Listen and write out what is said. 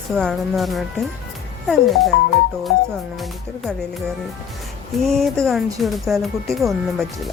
വേണമെന്ന് പറഞ്ഞിട്ട് അങ്ങനെ ഞങ്ങൾ ടോയ്സ് വാങ്ങാൻ വേണ്ടിയിട്ടൊരു കടയിൽ കയറിയിട്ട് ഏത് കാണിച്ചു കൊടുത്താലും കുട്ടിക്കൊന്നും പറ്റില്ല.